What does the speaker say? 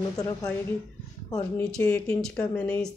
तरफ आएगी। और नीचे 1 इंच का मैंने इस